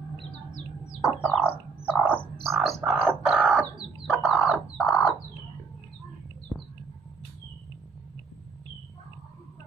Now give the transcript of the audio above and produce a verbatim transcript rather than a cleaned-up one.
(no speech)